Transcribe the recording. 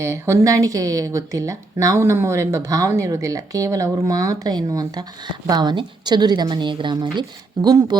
ಹೊಂದಾಣಿಕೆ ಗೊತ್ತಿಲ್ಲ, ನಾವು ನಮ್ಮವರೆಂಬ ಭಾವನೆ ಇರುವುದಿಲ್ಲ, ಕೇವಲ ಅವರು ಮಾತ್ರ ಎನ್ನುವಂಥ ಭಾವನೆ ಚದುರಿದ ಮನೆಯ ಗ್ರಾಮದಲ್ಲಿ. ಗುಂಪು.